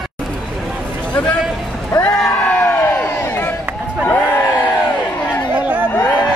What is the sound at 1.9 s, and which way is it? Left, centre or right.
Music, left.